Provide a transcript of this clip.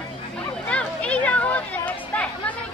No, he's not harder than I expect.